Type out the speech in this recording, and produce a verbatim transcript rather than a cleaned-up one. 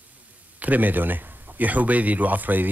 ترميدونه يحوبيذي لو عفريذي.